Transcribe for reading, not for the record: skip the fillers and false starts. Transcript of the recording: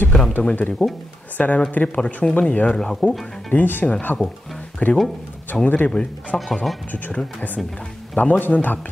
10g 뜸을 들이고 세라믹 dripper를 충분히 예열을 하고 rinsing을 하고 그리고 정드립을 섞어서 추출을 했습니다. 나머지는 다